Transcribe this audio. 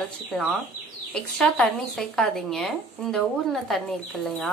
அரைச்சிக்கலாம். எக்ஸ்ட்ரா தண்ணி சேர்க்காதீங்க. இந்த ஊறின தண்ணி இருக்கு இல்லையா,